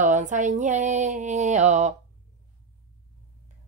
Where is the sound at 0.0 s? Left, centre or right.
Right.